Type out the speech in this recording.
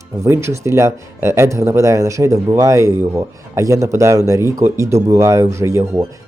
В інших стріляв. Едгар нападає на Шейда, вбиває його, а я нападаю на Ріко і добиваю вже його.